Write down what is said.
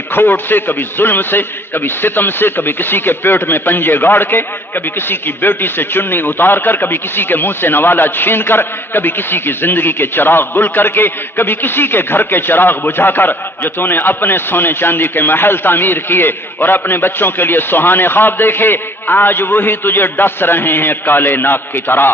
खोट से, कभी जुल्म से, कभी सितम से, कभी किसी के पेट में पंजे गाड़ के, कभी किसी की बेटी से चुन्नी उतार कर, कभी किसी के मुंह से नवाला छीन कर, कभी किसी की जिंदगी के चिराग गुल करके, कभी किसी के घर के चिराग बुझाकर, जो तूने अपने सोने चांदी के महल तामीर किए और अपने बच्चों के लिए सुहाने ख्वाब देखे, आज वही तुझे डस रहे हैं काले नाग की तरह।